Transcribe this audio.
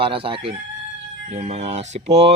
Para sa akin. Yung mga sipon.